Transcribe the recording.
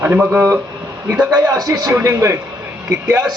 आणि मग इथं काही अशी शिवलिंग आहेत की त्या.